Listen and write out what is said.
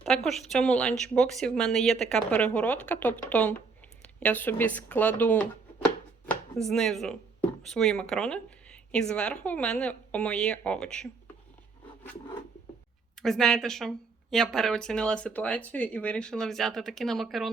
Також в цьому ланчбоксі в мене є така перегородка, тобто я собі складу знизу свої макарони, і зверху в мене мої овочі. Ви знаєте що? Я переоцінила ситуацію і вирішила взяти таки на макарони.